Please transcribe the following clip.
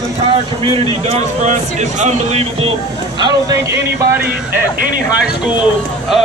Entire community does for us is unbelievable. I don't think anybody at any high school